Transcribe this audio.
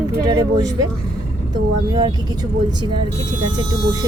কম্পিউটারে বসবে। তো আমিও আর কি কিছু বলছি না আর কি, ঠিক আছে একটু বসে।